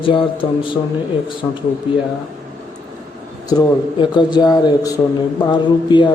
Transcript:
1361 રૂપિયા. ધ્રોલ 1112 રૂપિયા.